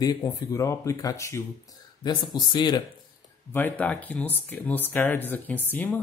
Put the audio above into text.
Configurar o aplicativo dessa pulseira vai estar aqui nos cards aqui em cima.